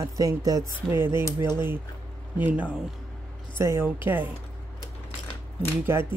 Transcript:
I think that's where they really, you know, say, okay, you got